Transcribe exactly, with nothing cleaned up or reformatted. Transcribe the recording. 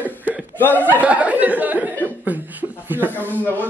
I feel like I'm in the